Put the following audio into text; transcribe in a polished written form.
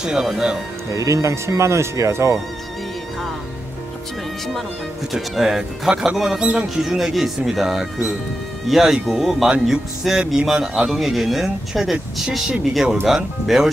이나 받나요? 네, 1인당 10만 원씩이라서 둘이 다 합치면 20만 원 받는 그쵸. 네, 각 가구마다 선정 기준액이 있습니다. 그 이하이고 만 6세 미만 아동에게는 최대 72개월간 매월.